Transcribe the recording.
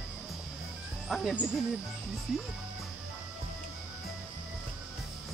Ang ya bini bisi.